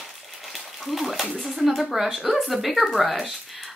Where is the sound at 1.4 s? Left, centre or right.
Centre.